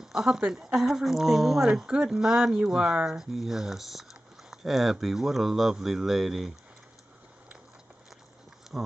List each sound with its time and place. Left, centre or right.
0.0 s speech: centre
8.7 s speech: centre